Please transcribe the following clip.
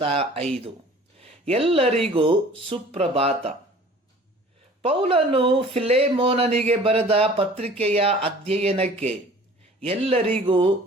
5. ಎಲ್ಲರಿಗೂ ಸುಪ್ರಭಾತ. ಪೌಲನು ಫಿಲೆಮೋನನಿಗೆ ಬರೆದ ಪತ್ರಿಕೆಯ ಅಧ್ಯಯನಕ್ಕೆ ಎಲ್ಲರಿಗೂ.